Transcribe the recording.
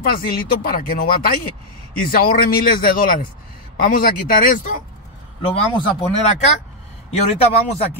Facilito para que no batalle y se ahorre miles de dólares. Vamos a quitar esto, lo vamos a poner acá y ahorita vamos a